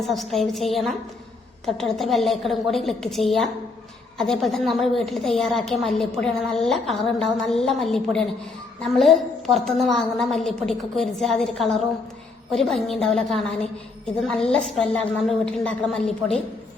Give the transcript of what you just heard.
Subscribe ചെയ്യണം. തൊട്ടടുത്ത ബെല്ലൈക്കണും കൂടി ക്ലിക്ക് ചെയ്യാം. അതേപോലെ തന്നെ നമ്മൾ വീട്ടിൽ തയ്യാറാക്കിയ മല്ലിപ്പൊടിയാണ്. നല്ല കളറുണ്ടാവും, നല്ല മല്ലിപ്പൊടിയാണ്. നമ്മൾ പുറത്തുനിന്ന് വാങ്ങുന്ന മല്ലിപ്പൊടിക്കൊക്കെ ഒരു ജാതി കളറും ഒരു ഭംഗി ഉണ്ടാവില്ല കാണാൻ. ഇത് നല്ല സ്മെല്ലാണ് നമ്മൾ വീട്ടിലുണ്ടാക്കുന്ന മല്ലിപ്പൊടി.